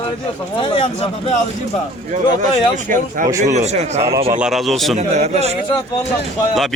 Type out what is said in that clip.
Sen yanlış yapma, ben alıcıyım bak. Yok dayı yanlış. Hoş bulduk. Sağ ol abi, Allah razı olsun. La.